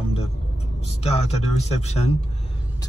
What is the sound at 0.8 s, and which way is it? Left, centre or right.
A man's voice, centre.